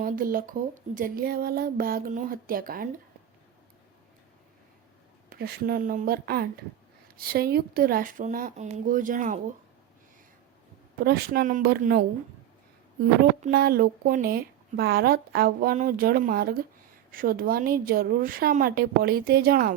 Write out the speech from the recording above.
નોંધ લખો, જલિયાવાલા બાગનો હત્યાકાંડ. પ્રશ્ન નંબર 8, સંયુક્ત રાષ્ટ્રોના અંગો જણાવો. પ્રશ્ન નંબર 9, યુરોપના લોકોને ભારત આવવાનો જળમાર્ગ શોધવાની જરૂર શા માટે પડી તે જણાવો.